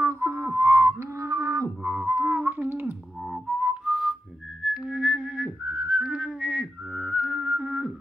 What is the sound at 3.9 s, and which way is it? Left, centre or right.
Whistling, centre.